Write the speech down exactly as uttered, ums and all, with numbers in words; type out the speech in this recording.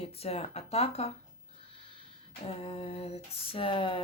Це атака, е, це.